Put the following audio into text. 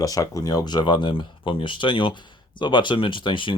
Blaszaku nieogrzewanym pomieszczeniu. Zobaczymy, czy ten silnik.